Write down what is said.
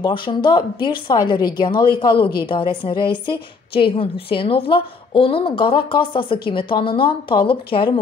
Başında bir saylı Regional Ekologiya İdarəsinin rəisi Ceyhun Hüseynovla onun qara kassası kimi tanınan Talib Kərimov.